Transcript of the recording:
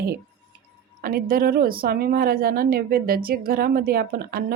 आहे. आणि दररोज स्वामी महाराजांना नैवेद्य, जे घरामध्ये आपण अन्न.